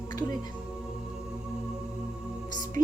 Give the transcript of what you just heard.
Który wspina.